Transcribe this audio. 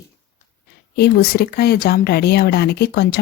ఈ ఉసిరికాయ jam ready అవ్వడానికి కొంచెం